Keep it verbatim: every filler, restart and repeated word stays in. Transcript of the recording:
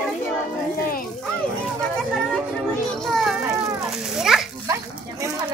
Mira.